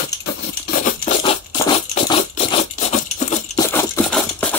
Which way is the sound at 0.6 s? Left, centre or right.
Left.